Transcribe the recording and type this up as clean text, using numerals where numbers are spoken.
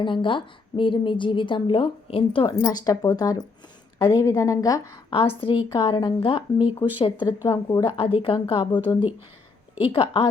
కారణంగా మీరు మీ జీవితంలో ఎంతో నష్టపోతారు. అదేవిధంగా ఆ స్త్రీ కారణంగా మీకు శత్రుత్వం కూడా అధికం కాబోతుంది. ఇక ఆ